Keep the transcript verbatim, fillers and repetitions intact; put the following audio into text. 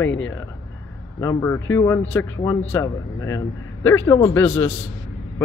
Number two one six one seven, and they're still in business.